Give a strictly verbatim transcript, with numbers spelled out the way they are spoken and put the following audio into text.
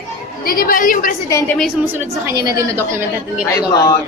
Di, di ba yung presidente may sumusunod sa kanya na dinodocument natin ginagawa niya?